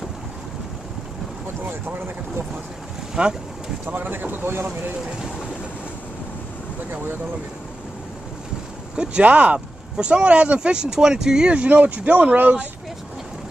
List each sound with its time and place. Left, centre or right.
1.7 s speech: right
3.2 s speech: centre
3.8 s speech: right
6.9 s speech: right
8.9 s speech: centre